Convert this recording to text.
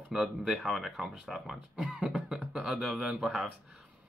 Not they haven't accomplished that much, other than perhaps.